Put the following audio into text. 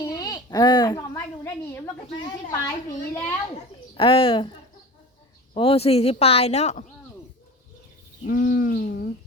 เออ อันว่ามาอยู่ได้นี่มันก็40 ปลายปีแล้ว เออ โอ้40ปลายเนาะ อืม